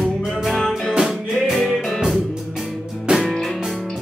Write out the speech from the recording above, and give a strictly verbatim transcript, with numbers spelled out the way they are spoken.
Around your neighborhood.